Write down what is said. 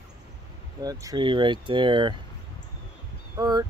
That tree right there. Earth.